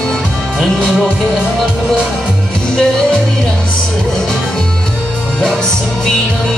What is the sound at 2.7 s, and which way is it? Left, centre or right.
Music, centre.